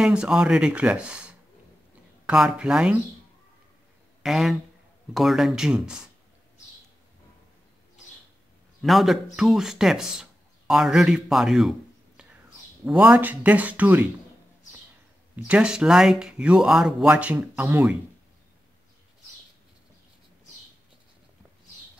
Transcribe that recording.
Things are ridiculous. Car flying and golden jeans. Now the two steps are ready for you. Watch this story just like you are watching a movie.